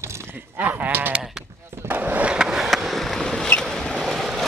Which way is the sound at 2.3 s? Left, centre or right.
Centre.